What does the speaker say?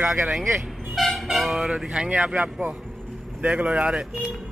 लगा के रहेंगे और दिखाएंगे यहाँ पे आपको। देख लो यार।